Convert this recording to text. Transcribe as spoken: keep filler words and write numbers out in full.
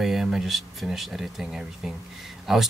A M I just finished editing everything. I was